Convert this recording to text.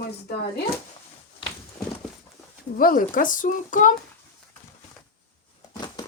Ось далі. Велика сумка.